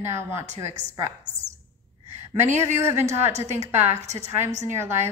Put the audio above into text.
Now want to express. Many of you have been taught to think back to times in your life.